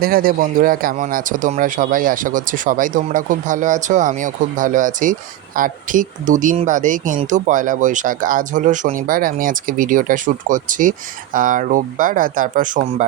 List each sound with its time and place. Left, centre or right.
0.0 s speech: right